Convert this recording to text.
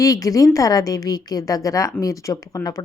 ఈ గ్రీన్ తారాదేవికి దగ్గర మీరు చెప్పుకున్నప్పుడు.